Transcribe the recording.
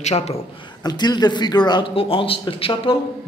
Chapel. Until they figure out who owns the chapel.